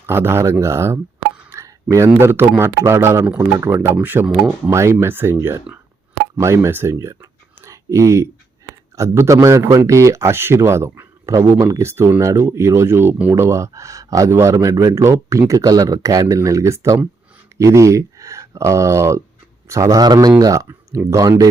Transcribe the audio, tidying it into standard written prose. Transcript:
ఆధారంగా మీ అందరితో మాట్లాడాలనుకున్నటువంటి అంశము my messenger. My messenger. ఈ అద్భుతమైనటువంటి ఆశీర్వాదం ప్రభు మనకిస్తూ ఉన్నాడు. ఈరోజు మూడవ ఆదివారం అడ్వెంట్లో pink colour candle వెలిగిస్తాం. ఇది సాధారణంగా గాండే.